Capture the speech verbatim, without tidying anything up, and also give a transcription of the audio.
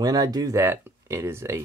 When I do that, it is a